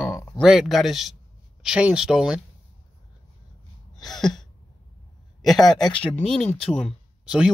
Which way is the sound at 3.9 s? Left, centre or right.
Centre.